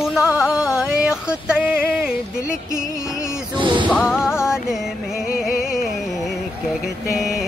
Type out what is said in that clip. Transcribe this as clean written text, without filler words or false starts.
सुनाए अख्तर दिल की जुबान में कहते।